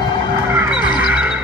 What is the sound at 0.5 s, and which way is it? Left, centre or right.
Music, centre.